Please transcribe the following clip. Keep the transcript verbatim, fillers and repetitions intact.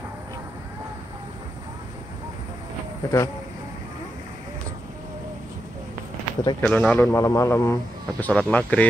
Udah. Kita di alun-alun malam-malam habis sholat maghrib.